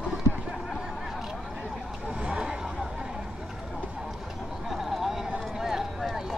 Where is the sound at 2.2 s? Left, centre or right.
Centre.